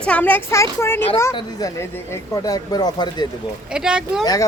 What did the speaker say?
আচ্ছা, আমরা এক সাইড করে নিব। আরেকটা ডিজাইন, এই যে এই কটা একবার অফারে দিয়ে দেবো। এটা একদম।